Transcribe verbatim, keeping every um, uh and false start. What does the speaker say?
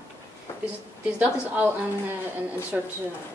Dus, dus dat is al een, een, een soort.